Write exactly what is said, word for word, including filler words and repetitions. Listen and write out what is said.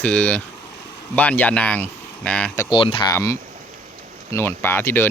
คือ บ้านยานางนะตะโกนถาม หน่วนป๋าที่เดิน